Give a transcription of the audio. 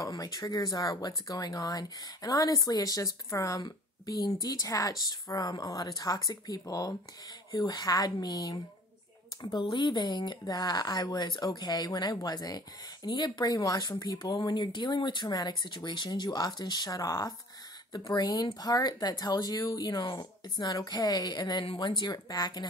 What my triggers are, what's going on. And honestly, it's just from being detached from a lot of toxic people who had me believing that I was okay when I wasn't. And you get brainwashed from people, and when you're dealing with traumatic situations, you often shut off the brain part that tells you, you know, it's not okay. And then once you're back in a